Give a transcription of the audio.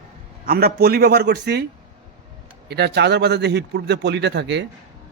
আমরা পলি ব্যবহার করছি, এটা চার্জার বাজার যে হিটপ্রুফ যে পলিটা থাকে।